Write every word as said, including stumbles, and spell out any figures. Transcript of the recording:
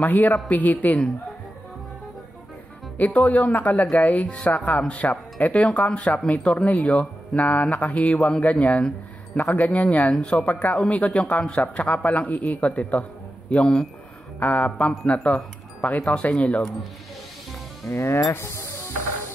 Mahirap pihitin. Ito yung nakalagay sa camshaft. Ito yung camshaft, may tornilyo na nakahiwang ganyan, nakaganyan yan. So pagka umikot yung camshaft, tsaka pa lang iikot ito, yung uh, pump na to. Pakita ko sa inyo yung loob. Yes.